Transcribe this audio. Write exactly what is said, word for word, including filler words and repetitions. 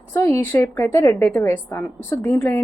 So ఈ షేప్కి అయితే red అయితే వేస్తాను. సో దీంట్లో.